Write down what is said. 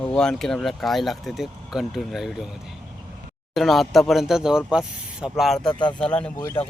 बघू आणखीन आपल्याला काय लागते ते, कंटिन्यू राहा व्हिडिओमध्ये. मित्रांनो, आत्तापर्यंत जवळपास आपला अर्धा तास झाला आणि बोळी टाकून.